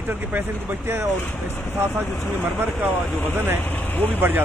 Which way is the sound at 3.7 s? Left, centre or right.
Left.